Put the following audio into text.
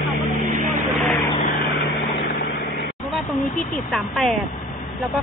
เพราะว่าตรงนี้พี่ติด38แล้วก็